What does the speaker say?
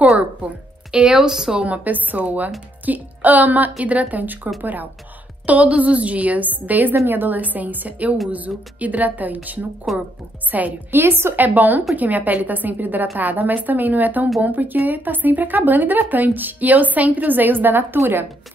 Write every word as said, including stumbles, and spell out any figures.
Corpo. Eu sou uma pessoa que ama hidratante corporal. Todos os dias, desde a minha adolescência, eu uso hidratante no corpo, sério. Isso é bom porque minha pele tá sempre hidratada, mas também não é tão bom porque tá sempre acabando hidratante. E eu sempre usei os da Natura.